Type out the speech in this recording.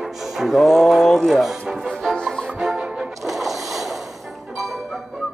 Shoot all the octopuses.